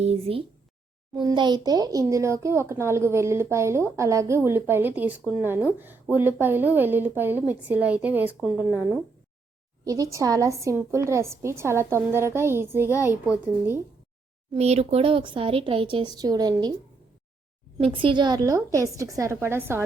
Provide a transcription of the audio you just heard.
Easy. ముందైతే ఇందులోకి ఒక 4 వెల్లుల్లిపాయలు అలాగే ఉల్లిపాయలు తీసుకున్నాను. ఉల్లిపాయలు వెల్లుల్లిపాయలు మిక్సీలో అయితే వేసుకుంటున్నాను. ఇది చాలా సింపుల్ రెసిపీ, చాలా తొందరగా ఈజీగా అయిపోతుంది. మీరు కూడా ఒకసారి ట్రై చేసి చూడండి. మిక్సీ జార్లో టేస్ట్కి సరిపడా సాల్ట్.